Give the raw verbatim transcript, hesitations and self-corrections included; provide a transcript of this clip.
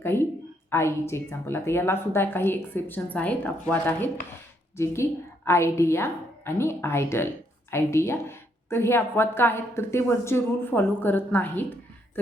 काही आईचे एक्झाम्पल. आता याला सुद्धा काही एक्सेप्शन्स आहेत, अपवाद आहेत, जे की आयडिया आणि आयडल. आयडिया, तर हे अपवाद का आहेत? तर ते वरचे रूल फॉलो करत नाहीत. तर.